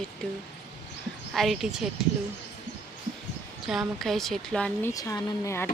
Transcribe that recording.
చెట్టు, అరటి చెట్లు, జామకాయ చెట్లు అన్నీ చాలా ఉన్నాయి. అటు.